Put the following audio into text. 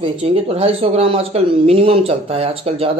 बेचेंगे तो 250 ग्राम आजकल मिनिमम चलता है, आजकल ज़्यादा।